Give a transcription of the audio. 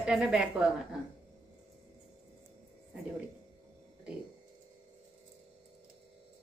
എന്റെ ബാക്ക് ഭാഗം. ആ, അടിപൊളി.